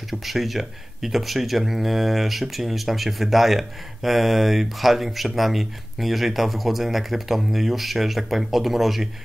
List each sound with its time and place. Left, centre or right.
0.1 s speech: centre